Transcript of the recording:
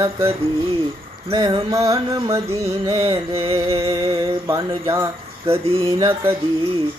कदी मेहमान मदीने दे, बन जा कदी न कदी।